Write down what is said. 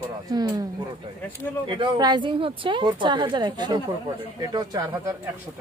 করা আছে পুরোটাই। এটাও প্রাইসিং হচ্ছে 4100। এটাও 4 পার্টের, এটাও 4100।